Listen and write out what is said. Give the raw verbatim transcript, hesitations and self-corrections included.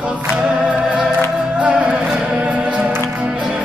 José.